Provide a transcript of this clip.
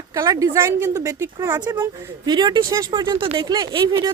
Colour design কিন্তু ব্যতিক্রম আছে এবং ভিডিওটি শেষ পর্যন্ত দেখলে এই ভিডিও।